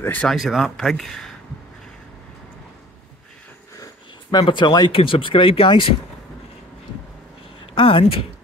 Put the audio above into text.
The size of that pig. Remember to like and subscribe, guys. And